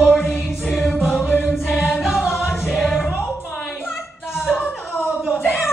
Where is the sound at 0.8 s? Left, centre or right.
Centre.